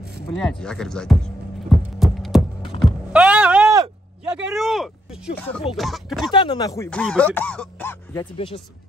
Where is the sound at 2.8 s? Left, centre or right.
Centre.